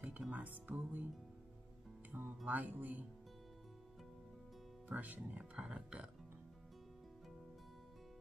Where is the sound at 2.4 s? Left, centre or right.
Centre.